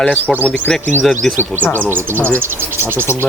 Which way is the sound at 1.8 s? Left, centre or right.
Right.